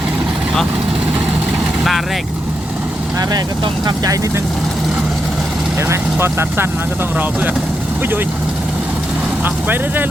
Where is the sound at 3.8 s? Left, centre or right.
Right.